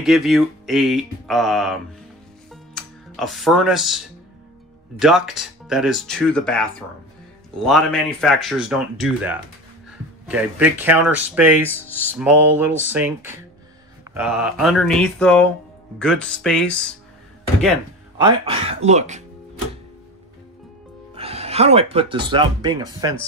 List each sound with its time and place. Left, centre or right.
0.0 s speech: centre
2.5 s music: centre
4.9 s speech: centre
18.1 s speech: centre
21.1 s speech: centre